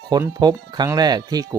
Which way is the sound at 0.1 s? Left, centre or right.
Centre.